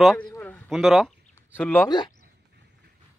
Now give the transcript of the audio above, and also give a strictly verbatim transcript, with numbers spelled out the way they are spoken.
পোন্ধৰ, ষোল্ল।